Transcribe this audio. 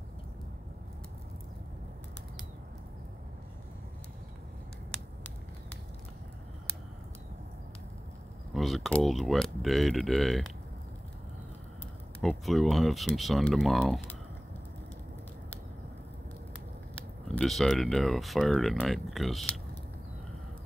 It was a cold, wet day today. Hopefully we'll have some sun tomorrow. I decided to have a fire tonight because